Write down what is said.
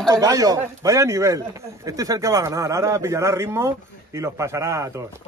Tocayo, vaya nivel. Este es el que va a ganar. Ahora pillará ritmo y los pasará a todos.